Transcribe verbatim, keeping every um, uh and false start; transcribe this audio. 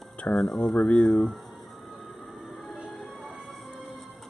Turn overview.